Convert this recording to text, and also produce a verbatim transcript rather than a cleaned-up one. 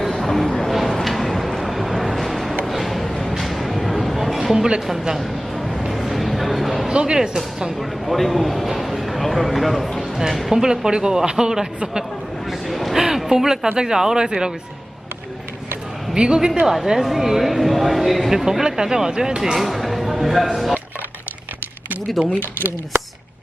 본블랙 단장 쏘기로 했어요, 곱창도. 버리고 아우라로 일하러. 네, 본블랙 버리고 아우라에서, 본블랙 단장 지금 아우라에서 일하고 있어. 미국인데 와줘야지. 그래, 본블랙 단장 와줘야지. 물이 너무 이쁘게 생겼어.